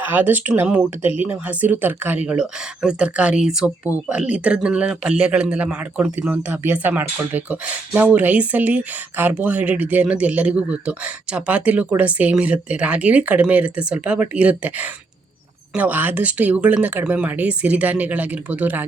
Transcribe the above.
ಆದಷ್ಟು ನಮ್ಮ ಊಟದಲ್ಲಿ ನಾವು ಹಸಿರು ತರಕಾರಿಗಳು, ಅಂದರೆ ತರಕಾರಿ, ಸೊಪ್ಪು, ಈ ಥರದ್ನೆಲ್ಲ ಪಲ್ಯಗಳನ್ನೆಲ್ಲ ಮಾಡ್ಕೊಂಡು ತಿನ್ನುವಂಥ ಅಭ್ಯಾಸ ಮಾಡಿಕೊಳ್ಬೇಕು. ನಾವು ರೈಸಲ್ಲಿ ಕಾರ್ಬೋಹೈಡ್ರೇಟ್ ಇದೆ ಅನ್ನೋದು ಎಲ್ಲರಿಗೂ ಗೊತ್ತು. ಚಪಾತಿಲೂ ಕೂಡ ಸೇಮ್ ಇರುತ್ತೆ, ರಾಗಿಲಿ ಕಡಿಮೆ ಇರುತ್ತೆ ಸ್ವಲ್ಪ, ಬಟ್ ಇರುತ್ತೆ. ನಾವು ಆದಷ್ಟು ಇವುಗಳನ್ನು ಕಡಿಮೆ ಮಾಡಿ ಸಿರಿಧಾನ್ಯಗಳಾಗಿರ್ಬೋದು, ರಾಗಿ.